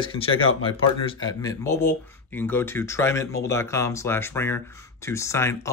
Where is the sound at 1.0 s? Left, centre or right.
Centre.